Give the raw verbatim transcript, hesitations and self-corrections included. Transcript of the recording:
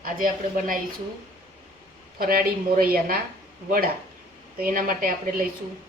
આજે આપણે બનાવીશું ફરાળી મોરૈયાના વડા. તો એના માટે આપણે લઈશું.